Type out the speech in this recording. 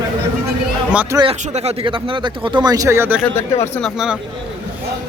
মাত্র 100 টাকা টিকিট। আপনারা দেখতে কত মানুষ ইয়া দেখে দেখতে পারছেন আপনারা।